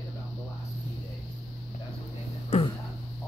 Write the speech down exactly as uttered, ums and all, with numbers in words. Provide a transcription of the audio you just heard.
About the last few days. That's what they've been bringing up.